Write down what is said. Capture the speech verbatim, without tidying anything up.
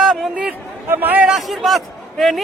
মন্দির, মায়ের আশীর্বাদ।